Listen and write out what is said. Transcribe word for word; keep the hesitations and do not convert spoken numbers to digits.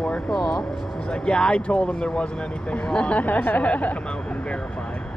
Cool. He's like, yeah, I told him there wasn't anything wrong, but I still had to come out and verify.